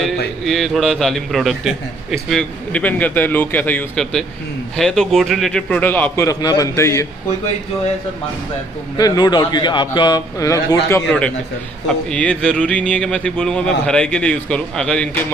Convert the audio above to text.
ये थोड़ा जालिम प्रोडक्ट है, इसमें डिपेंड करता है लोग कैसा यूज़ करते हैं। है तो गोट रिलेटेड प्रोडक्ट आपको रखना बनता ही है। कोई कोई जो है सर मांगता है तो नो डाउट, क्योंकि आपका गोट का प्रोडक्ट है। अब ये ज़रूरी नहीं है कि मैं सिर्फ बोलूँगा मैं भराई के लिए यूज़ करूँ, अगर इनके।